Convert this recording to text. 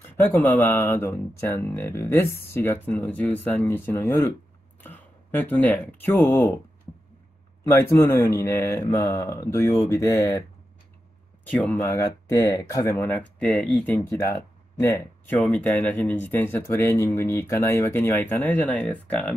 はい、こんばんは。ドンチャンネルです。4月の13日の夜。今日、いつものようにね、土曜日で、気温も上がって、風もなくて、いい天気だ。ね、今日みたいな日に自転車トレーニングに行かないわけにはいかないじゃないですか。